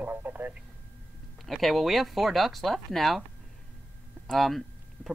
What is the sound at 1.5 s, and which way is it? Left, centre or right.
Speech, centre.